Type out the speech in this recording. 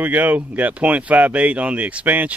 Here we go. Got 0.58 on the expansion.